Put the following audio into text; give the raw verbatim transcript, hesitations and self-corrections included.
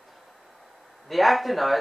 The actinides